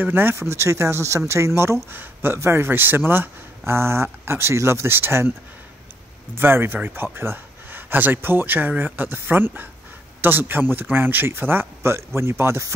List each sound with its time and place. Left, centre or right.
0.0 s speech: right
6.3 s speech: right